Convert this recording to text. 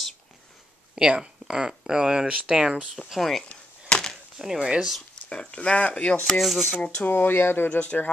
Yeah, I don't really understand the point. Anyways, after that, what you'll see is this little tool, yeah, to adjust your